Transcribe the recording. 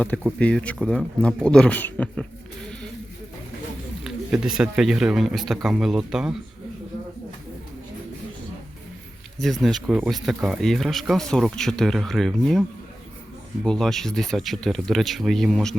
Копієчку, да? На подорож. 55 гривень ось така милота. Зі знижкою ось така іграшка 44 гривні. Була 64. До речі, її можна.